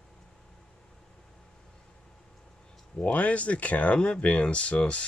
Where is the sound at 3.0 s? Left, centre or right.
Left.